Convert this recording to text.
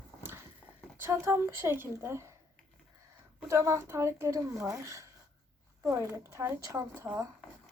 Çantam bu şekilde. Burada anahtarlıklarım var. Böyle bir tane çanta.